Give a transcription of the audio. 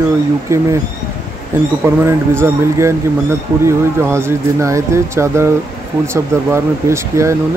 जो यूके में इनको परमानेंट वीज़ा मिल गया, इनकी मन्नत पूरी हुई, जो हाज़िरी देने आए थे। चादर फूल सब दरबार में पेश किया इन्होंने।